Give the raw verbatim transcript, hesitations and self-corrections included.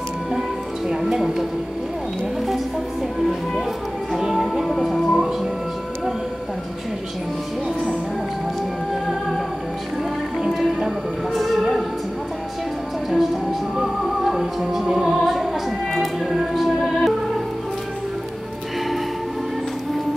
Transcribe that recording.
저희 안내 먼저 드릴게요. 오늘 한 가지 서비스 해드리는데 자리에는 펜으로 작성해 주시면 되시고요. 그다음 제출해 주시면 되세요. 자리는 한번 정하시면 변경 어려우시고요. 왼쪽 계단으로 올라가시면 이 층 화장실, 삼 층 전시장이신데 저희 전시는 오늘 수령하신 다음에 이용해 주시고.